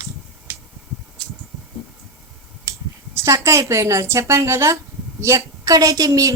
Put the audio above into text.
Stuck అయిపోయినారు. చెప్పాను కదా, ఎక్కడైతే మీరు.